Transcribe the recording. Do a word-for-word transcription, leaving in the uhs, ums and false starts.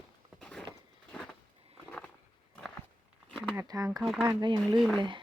ขนาดทางเข้าบ้านก็ยังลื่นเลย